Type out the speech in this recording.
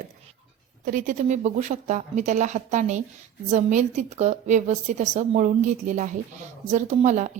तर इथे तुम्ही बघू शकता, मी त्याला हाताने जमेल तितकं व्यवस्थित असं मळून घेतलेलं आहे. जर तुम्हाला